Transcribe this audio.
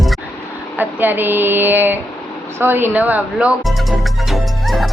અત્યારે, સોરી, નવા વ્લોગ.